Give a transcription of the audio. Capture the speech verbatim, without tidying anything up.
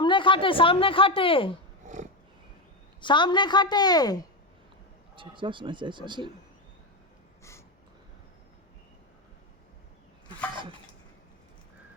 সামনে খাটে, সামনে খাটে, সামনে খাটে। চশমা।